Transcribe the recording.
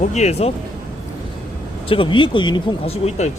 거기에서 제가 위에 거 유니폼 가지고 있다 했죠.